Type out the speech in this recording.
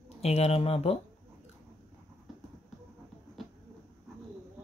11मा भयो।